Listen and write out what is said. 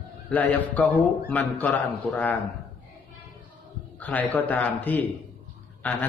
ลายฟกะฮุมันกรอัลกุรอาน ใครก็ตามที่ อ่านอั